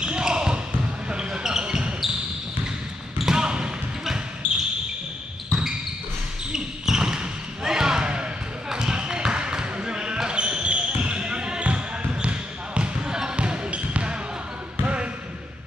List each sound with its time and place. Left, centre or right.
0.0 s basketball bounce: right
3.2 s basketball bounce: centre
13.4 s basketball bounce: right